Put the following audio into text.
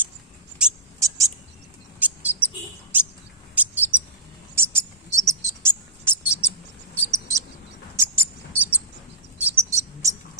(no speech)